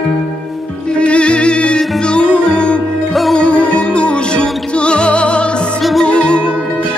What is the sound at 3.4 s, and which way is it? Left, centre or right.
Music, left.